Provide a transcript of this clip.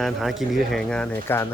านหากินคือแห่งานแห่การ